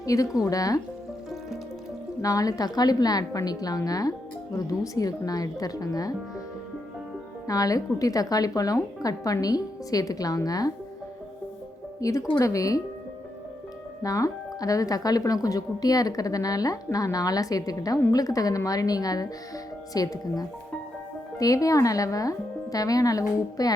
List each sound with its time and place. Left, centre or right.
0.0 s speech: left
2.2 s speech: left
7.4 s speech: left
11.9 s speech: left
14.0 s speech: left